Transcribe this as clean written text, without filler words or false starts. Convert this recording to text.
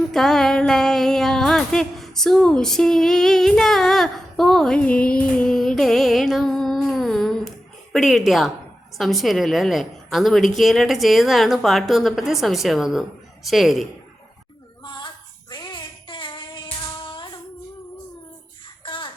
കളയാതെ സുശീല പോയിടേണം. പിടികിട്ടിയാ? സംശയമില്ലല്ലോ അല്ലേ? അന്ന് മിടുക്കിയിലായിട്ട് ചെയ്തതാണ്. പാട്ട് വന്നപ്പോഴത്തേ സംശയം വന്നു. ശരി. വേട്ടയാടും.